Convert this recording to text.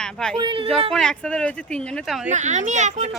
হ্যাঁ ভাই, যখন একসাথে রয়েছে তিনজনে, তো আমাদের আমি এখন।